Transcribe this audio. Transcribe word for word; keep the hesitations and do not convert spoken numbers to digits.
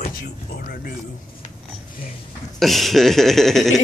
What you gonna do?